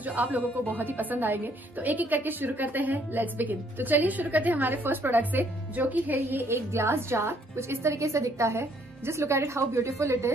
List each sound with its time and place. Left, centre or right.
0.0 s speech: right
6.1 s a woman's voice: right